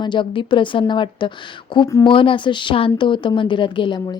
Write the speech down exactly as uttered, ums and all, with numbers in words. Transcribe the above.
म्हणजे अगदी प्रसन्न वाटतं, खूप मन असं शांत होतं मंदिरात गेल्यामुळे.